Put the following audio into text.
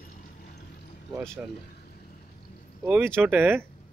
माशाअल्लाह। वो भी छोटे हैं।